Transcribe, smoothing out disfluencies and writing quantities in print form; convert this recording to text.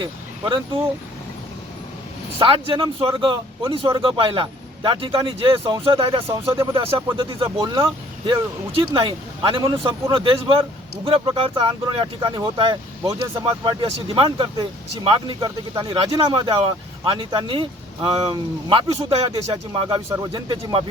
परंतु सात जन्म स्वर्ग, कोणी स्वर्ग पाहिला? त्या ठिकाणी जे संसद आहे त्या संसदेमध्ये अशा पद्धतीचं बोलणं हे उचित नाही आणि म्हणून संपूर्ण देशभर उग्र प्रकारचं आंदोलन या ठिकाणी होत आहे. बहुजन समाज पार्टी अशी डिमांड करते, अशी मागणी करते की त्यांनी राजीनामा द्यावा आणि त्यांनी माफीसुद्धा या देशाची मागावी, सर्व जनतेची माफी.